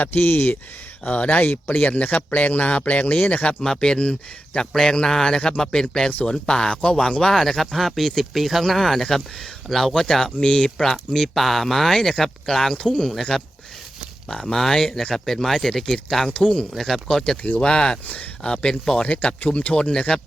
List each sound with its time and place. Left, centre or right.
0.0 s speech: left
1.0 s speech: left
1.5 s speech: left
3.6 s speech: centre
4.9 s speech: centre
7.3 s speech: centre
10.4 s speech: left
10.8 s speech: centre
13.3 s speech: centre
16.7 s speech: centre
17.6 s speech: left
18.0 s speech: left
18.4 s speech: left
19.0 s speech: left